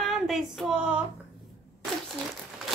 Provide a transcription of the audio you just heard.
Мынандай сок. Чипсы.